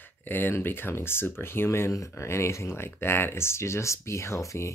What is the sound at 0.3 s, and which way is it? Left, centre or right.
Speech, left.